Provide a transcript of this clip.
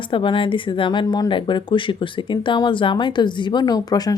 নাস্তা বানায় দিছে, জামাইয়ের মনটা একবারে খুশি করছে। কিন্তু আমার জামাই তো জীবনেও প্রশংসা।